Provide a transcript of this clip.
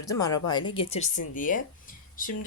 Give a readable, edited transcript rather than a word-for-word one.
Arabayla getirsin diye. Şimdi.